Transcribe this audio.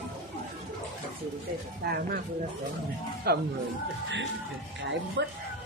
ซื้อใส่ตะกร้ามาคนละ 20,000 30,000 ขายเบิด